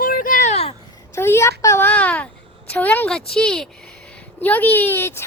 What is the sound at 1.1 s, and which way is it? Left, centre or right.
Speech, left.